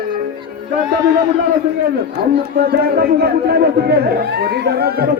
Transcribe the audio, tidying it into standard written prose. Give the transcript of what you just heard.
त्यांचा भुगा कुठला बसून घ्यायचं? त्यांचा भुगा कुठला बसून घ्यायचं? जरा.